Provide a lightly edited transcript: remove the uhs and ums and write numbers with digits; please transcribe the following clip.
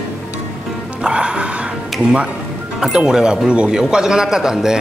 あー、うまい。あとこれはプルコギ。おかずがなかったんで。